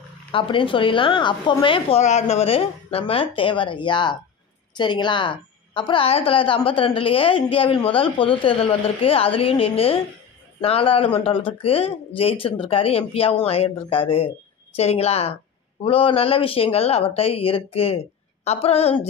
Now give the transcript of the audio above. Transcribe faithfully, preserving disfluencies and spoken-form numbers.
அப்படின்னு சொல்லிலாம் அப்போவுமே போராடினவர் நம்ம தேவரையா. சரிங்களா? அப்புறம் ஆயிரத்தி தொள்ளாயிரத்தி ஐம்பத்தி ரெண்டுலேயே இந்தியாவில் முதல் பொது தேர்தல் வந்திருக்கு. அதுலேயும் நின்று நாடாளுமன்றத்துக்கு ஜெயிச்சிருந்திருக்காரு, எம்பியாவும் ஆயிருந்திருக்காரு. சரிங்களா? இவ்வளோ நல்ல விஷயங்கள் அவர்கிட்ட இருக்குது. அப்புறம்.